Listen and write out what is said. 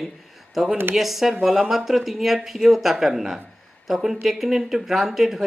তখন yes sir বলা মাত্র তিনি আর ফিরেও তাকান না, তখন taken two granted হয়ে।